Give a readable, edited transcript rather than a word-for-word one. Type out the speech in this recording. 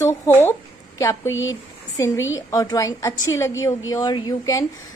तो होप कि आपको ये सीनरी और ड्राइंग अच्छी लगी होगी और you can.